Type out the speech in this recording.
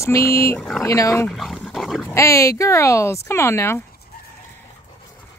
Meat, you know. Hey, girls, come on now.